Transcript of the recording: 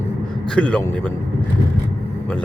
ขึ้นลงนี่มัน